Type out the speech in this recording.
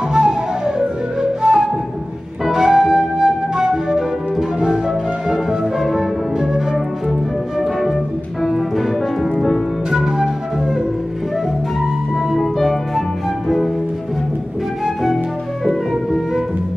(no speech)